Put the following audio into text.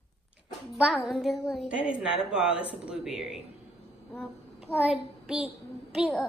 That is not a ball, it's a blueberry.